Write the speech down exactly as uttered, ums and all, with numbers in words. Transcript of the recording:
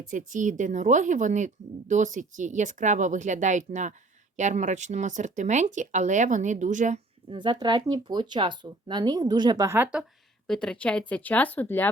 Ці єдинороги, вони досить яскраво виглядають на ярмарочному асортименті, але вони дуже затратні по часу. На них дуже багато витрачається часу для